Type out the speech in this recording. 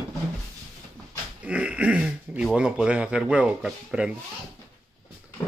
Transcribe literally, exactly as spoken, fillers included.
Y vos no podés hacer huevo, Prenda.